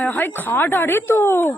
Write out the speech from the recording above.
हाय, खा डारे तो।